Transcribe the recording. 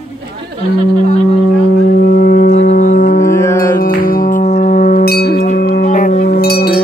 The end.